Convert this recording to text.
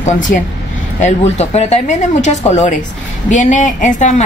Con 100 el bulto, pero también de muchos colores. Viene esta.